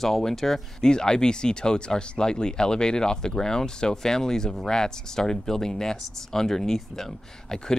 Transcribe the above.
All winter. These IBC totes are slightly elevated off the ground, so families of rats started building nests underneath them. I couldn't